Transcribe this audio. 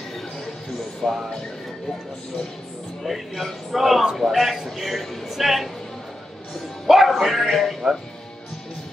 205. There you go. Strong. Attack, Gary. Set. What?